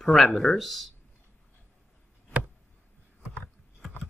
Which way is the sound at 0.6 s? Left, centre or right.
Centre.